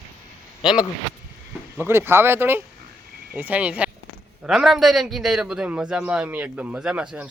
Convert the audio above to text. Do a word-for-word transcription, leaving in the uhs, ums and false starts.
હે મકુ મકડી ફાવે તો નહીં? રામ રામ દૈરે કી દૈરે, બધું મજામાં? એમ એકદમ મજામાં છે.